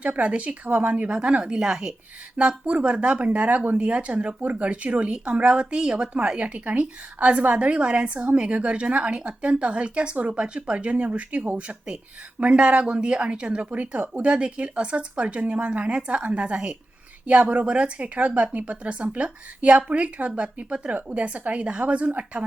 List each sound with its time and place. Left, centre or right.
0.0 s speech: right